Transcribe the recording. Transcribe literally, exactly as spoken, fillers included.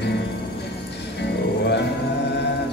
Oh, I